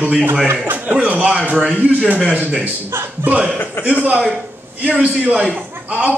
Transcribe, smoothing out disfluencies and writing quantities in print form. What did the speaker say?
Believe land. We're in the library. Use your imagination. But it's like, you ever see, like, I